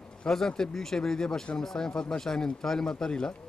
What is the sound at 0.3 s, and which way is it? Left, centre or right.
Speech, centre.